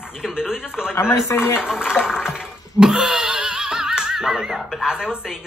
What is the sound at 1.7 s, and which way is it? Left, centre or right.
Speech, centre.